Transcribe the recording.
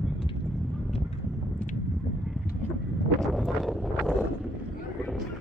(no speech)